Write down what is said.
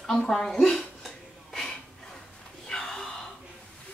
I'm crying.